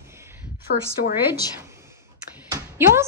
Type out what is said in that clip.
for storage. You also